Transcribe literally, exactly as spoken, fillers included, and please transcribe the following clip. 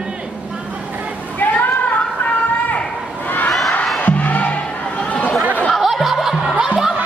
เอาเฮ้ยเดี๋ยวเดี๋ยวเดี๋ยวเดี๋ยว